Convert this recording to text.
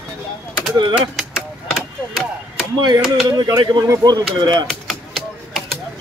என்ன தலைவரா? அம்மா இறந்ததுலேருந்து கடைக்கு பக்கமே போகிறது தலைவரா.